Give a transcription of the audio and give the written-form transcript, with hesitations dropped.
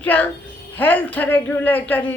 Health regulatory.